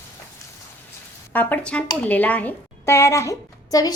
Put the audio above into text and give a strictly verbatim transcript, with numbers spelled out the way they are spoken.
पापड छान फुललेला आहे, तयार आहे. चविष्ट.